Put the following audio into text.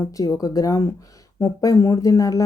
వచ్చి 1 గ్రాము 33 దినార్ల.